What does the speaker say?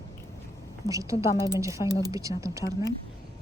Może to damy, będzie fajne odbicie na tym czarnym.